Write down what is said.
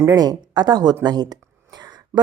भांडणे आता होत नाहीत.